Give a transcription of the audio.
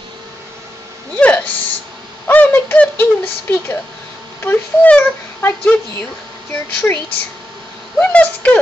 Yes, I am a good English speaker. Before I give you your treat, we must go.